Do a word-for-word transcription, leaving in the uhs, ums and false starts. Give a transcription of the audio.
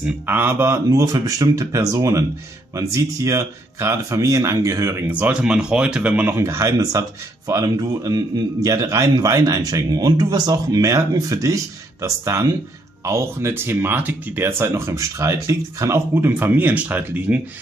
Aber nur für bestimmte Personen. Man sieht hier gerade Familienangehörigen. Sollte man heute, wenn man noch ein Geheimnis hat, vor allem du einen, ja, reinen Wein einschenken. Und du wirst auch merken für dich, dass dann auch eine Thematik, die derzeit noch im Streit liegt, kann auch gut im Familienstreit liegen.